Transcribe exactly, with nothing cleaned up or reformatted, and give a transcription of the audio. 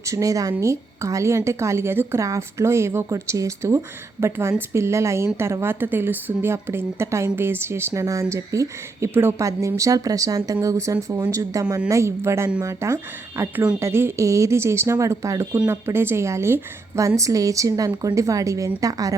కూర్చునేదాన్ని. ఖాళీ అంటే ఖాళీ కాదు, క్రాఫ్ట్లో ఏవో ఒకటి చేస్తూ. బట్ వన్స్ పిల్లలు అయిన తర్వాత తెలుస్తుంది అప్పుడు ఎంత టైం వేస్ట్ చేసినానా అని చెప్పి. ఇప్పుడు ఓ పది నిమిషాలు ప్రశాంతంగా కూర్చొని ఫోన్ చూద్దామన్నా ఇవ్వడనమాట. అట్లుంటుంది. ఏది చేసినా వాడు పడుకున్నప్పుడే చేయాలి. వన్స్ లేచిండు అనుకోండి, వాడి వెంట అర.